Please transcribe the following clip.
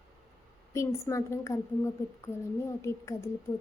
Pins మాత్రం కన్ఫర్మ్గా పెట్టుకోవాలండి, అటు ఇటు కదిలిపోతుంది.